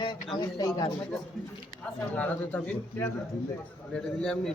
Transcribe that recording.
অনেকটাই গাঢ়।